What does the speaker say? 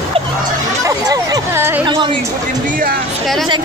Hai. Ngikutin dia. Sekarang.